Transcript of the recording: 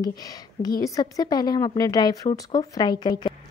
घी सबसे पहले हम अपने ड्राई फ्रूट्स को फ्राई करेंगे।